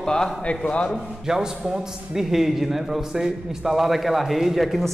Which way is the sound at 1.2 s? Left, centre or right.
Centre.